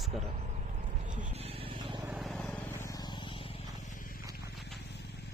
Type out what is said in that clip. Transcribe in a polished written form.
ನಮಸ್ಕಾರ.